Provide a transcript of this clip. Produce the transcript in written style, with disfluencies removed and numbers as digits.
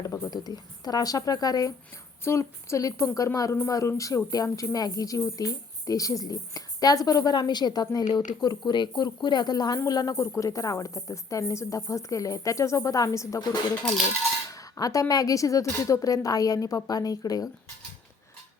बघत होती. तर अशा प्रकारे चुलीत फुंकर मारून मारून शेवटी आमची मॅगी जी होती ते शिजली. त्याचबरोबर आम्ही शेतात नेले होते कुरकुरे. कुरकुरे आता लहान मुलांना कुरकुरे तर आवडतातच, त्यांनीसुद्धा फर्स्ट केले. त्याच्यासोबत आम्हीसुद्धा कुरकुरे खाल्ले. आता मॅगी शिजत होती तोपर्यंत आई आणि पप्पाने इकडे.